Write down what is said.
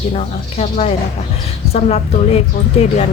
พี่น้องเอาแคปไว้นะคะสำหรับตัวเลขของเจเดือน